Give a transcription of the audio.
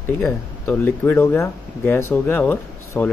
ठीक है, तो लिक्विड हो गया, गैस हो गया और सॉलिड।